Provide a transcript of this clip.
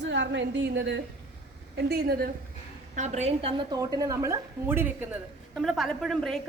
കാരണം എന്ത് ചെയ്യുന്നത്? ആ ബ്രെയിൻ തന്ന തോട്ടിനെ നമ്മൾ മൂടി വെക്കുന്നത്. നമ്മൾ പലപ്പോഴും ബ്രേക്ക്.